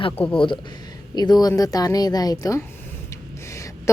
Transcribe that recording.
ಹಾಕ್ಕೋಬೋದು. ಇದು ಒಂದು ತಾನೇ ಇದಾಯಿತು.